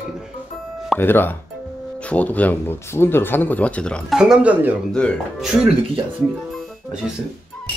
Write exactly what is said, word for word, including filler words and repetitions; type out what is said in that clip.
얘들아, 추워도 그냥 뭐 추운 대로 사는 거지, 맞지 얘들아? 상남자는 여러분들 추위를 느끼지 않습니다. 아시겠어요?